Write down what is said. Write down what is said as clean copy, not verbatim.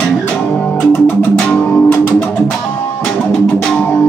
(no speech)